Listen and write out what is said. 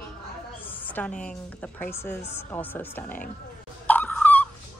Stunning. The price is also stunning.